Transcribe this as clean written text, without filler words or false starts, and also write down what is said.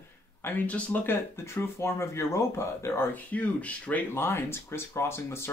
I mean, just look at the true form of Europa. There are huge straight lines crisscrossing the